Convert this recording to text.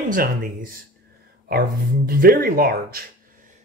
On these are very large.